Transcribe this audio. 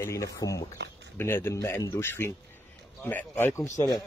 علينا في فمك، بنادم ما عندوش فين. وعليكم السلام.